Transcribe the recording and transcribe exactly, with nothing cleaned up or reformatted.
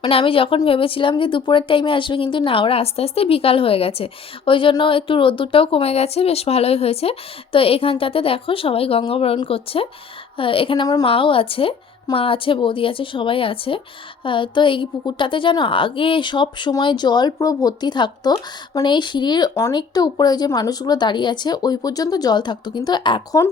মানে আমি যখন ভেবেছিলাম যে দুপুরের টাইমে আসবে, কিন্তু না, ওরা আস্তে আস্তে বিকাল হয়ে গেছে, ওই জন্য একটু রোদ্দুরটাও কমে গেছে, বেশ ভালোই হয়েছে। তো এখানটাতে দেখো সবাই গঙ্গাবরণ করছে। এখানে আমার মাও আছে, মা আছে, বৌদি আছে, সবাই আছে। তো এই পুকুরটাতে যেন আগে সব সময় জল পুরো ভর্তি থাকতো, মানে এই সিঁড়ির অনেকটা উপরে ওই যে মানুষগুলো দাঁড়িয়ে আছে ওই পর্যন্ত জল থাকতো, কিন্তু এখন।